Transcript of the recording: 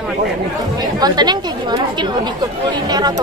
Kontennya yang kayak gimana? Mungkin lebih ke kuliner atau